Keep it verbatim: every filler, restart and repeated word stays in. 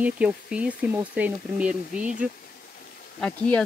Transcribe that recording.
Que eu fiz e mostrei no primeiro vídeo. Aqui as